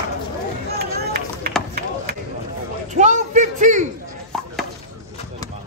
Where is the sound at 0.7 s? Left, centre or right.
Right.